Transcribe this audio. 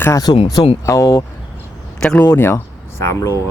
ค่าส่งเอา จักโลเนี่ย 3 โล